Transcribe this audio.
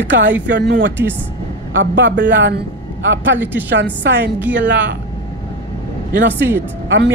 Because if yuh notice, a Babylon, a politician sign gay law. Yuh nuh see it? And mi